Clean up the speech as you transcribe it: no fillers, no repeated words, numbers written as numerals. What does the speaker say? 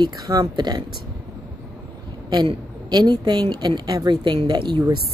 Be confident in anything and everything that you